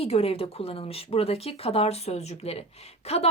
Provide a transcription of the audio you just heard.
Görevde kullanılmış buradaki kadar sözcükleri. Kadar.